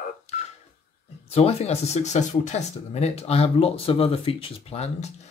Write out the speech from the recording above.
So I think that's a successful test at the minute. I have lots of other features planned.